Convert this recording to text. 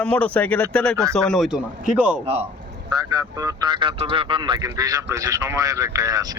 Motor সাইকেলের তেলের খরচ হয় হইতো না, কি কও? টাকা তো ব্যাপার না, কিন্তু হিসাব রয়েছে, সময়ের একটা আছে।